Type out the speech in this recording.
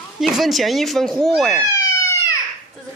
一分钱一分货哎。这是。